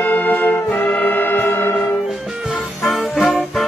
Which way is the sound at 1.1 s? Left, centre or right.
Left.